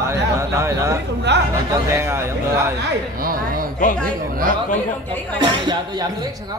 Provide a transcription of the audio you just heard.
Tới rồi đó. Lên cho xe rồi, ông rồi. Con giờ tôi biết sao.